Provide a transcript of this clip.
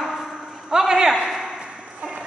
Over here.